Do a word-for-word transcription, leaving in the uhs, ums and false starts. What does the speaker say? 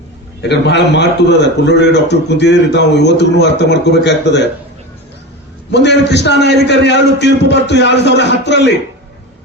ಯಾಕಂದ್ರೆ ಬಹಳ ಮಹತ್ವದ ಕುಲ್ಲೋಳಿ ಡಾಕ್ಟರ್ ಕುಂತಿದ್ದೀರಿ ತಾವು, ಇವತ್ತಿಗೂ ಅರ್ಥ ಮಾಡ್ಕೋಬೇಕಾಗ್ತದೆ. ಮುಂದೆ ಕೃಷ್ಣಾ ನ್ಯಾಯಾಧಿಕಾರಿ ಎರಡು ತೀರ್ಪು ಬಂತು ಎರಡ್ ಸಾವಿರದ ಹತ್ತರಲ್ಲಿ.